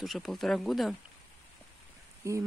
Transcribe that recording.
Уже 1,5 года. И